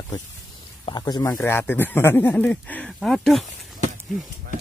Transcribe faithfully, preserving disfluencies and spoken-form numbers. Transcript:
Agus. Pak Agus memang kreatif orangnya nih. Aduh.